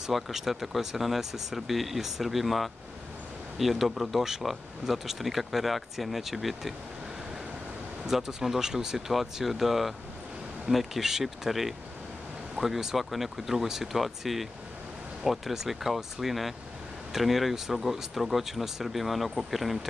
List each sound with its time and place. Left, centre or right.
0.0 s speech: centre
8.1 s speech: centre